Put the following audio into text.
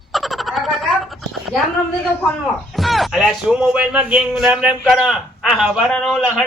મારા કાકા, ગેમ રમતો તો ફોનમાં. અલ્યા, શું મોબાઈલમાં ગેમ રમ રમ કરો? આ હવારાનો લહણ.